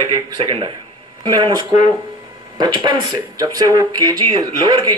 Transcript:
एक सेकंड आया। में हम उसको बचपन से, जब से वो केजी, लोअर KG.